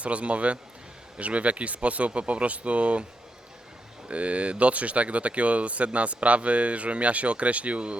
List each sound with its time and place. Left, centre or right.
0.0 s speech: right
4.1 s speech: right